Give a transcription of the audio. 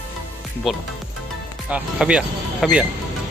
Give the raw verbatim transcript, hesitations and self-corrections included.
ব'লক। আহ, খাবি আহ, খাবি আহ।